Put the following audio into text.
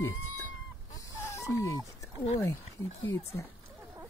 Ce-i tu? Ce-i tu? Oi, fetiță.